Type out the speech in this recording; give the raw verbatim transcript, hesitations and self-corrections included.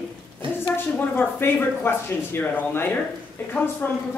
And this is actually one of our favorite questions here at All Nighter. It comes from